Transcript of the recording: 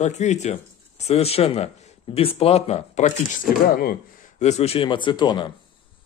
Как видите, совершенно бесплатно, практически, да, ну, за исключением ацетона.